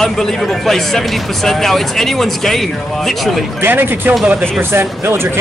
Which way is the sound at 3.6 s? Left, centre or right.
Right.